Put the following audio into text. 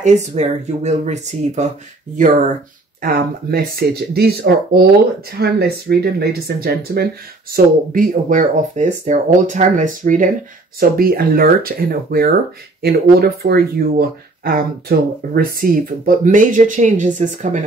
Is where you will receive your message. These are all timeless reading, ladies and gentlemen. So be aware of this. They're all timeless reading. So be alert and aware in order for you to receive. But major changes is coming.